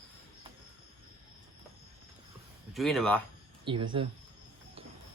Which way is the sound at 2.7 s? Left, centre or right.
Centre.